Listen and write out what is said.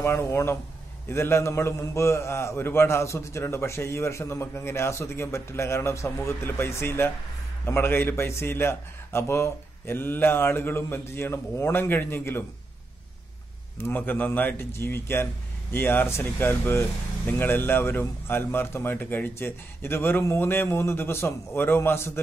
ഓണം. ഇതെല്ലാം നമ്മൾ മുമ്പ് ഒരുപാട് ആസ്വദിച്ചിട്ടുണ്ട്. പക്ഷേ ഈ വർഷം നമുക്കങ്ങനെ ആസ്വദിക്കാൻ പറ്റില്ല. കാരണം സമൂഹത്തിൽ പൈസയില്ല, നമ്മുടെ കയ്യിൽ പൈസയില്ല. അപ്പോൾ എല്ലാ ആളുകളും എന്ത് ചെയ്യണം? ഓണം കഴിഞ്ഞെങ്കിലും നമുക്ക് നന്നായിട്ട് ജീവിക്കാൻ ഈ ആർസനിക് ആൽബ് നിങ്ങളെല്ലാവരും ആത്മാർത്ഥമായിട്ട് കഴിച്ച്, ഇത് വെറും 3 ദിവസം ഓരോ മാസത്തിൽ.